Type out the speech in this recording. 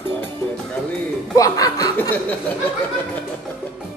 Sekali.